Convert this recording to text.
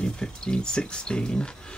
15, 16.